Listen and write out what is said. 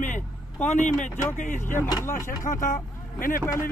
में पानी में, जो कि ये मोहल्ला शेखा था, मैंने पहले।